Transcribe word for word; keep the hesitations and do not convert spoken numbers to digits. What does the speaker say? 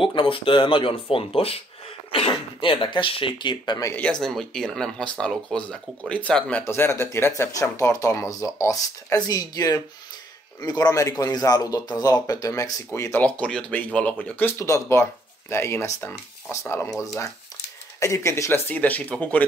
Na most nagyon fontos, érdekességképpen megjegyezném, hogy én nem használok hozzá kukoricát, mert az eredeti recept sem tartalmazza azt. Ez így, mikor amerikanizálódott az alapvetően mexikói étel, akkor jött be így valahogy a köztudatba, de én ezt nem használom hozzá. Egyébként is lesz édesítve kukoricával.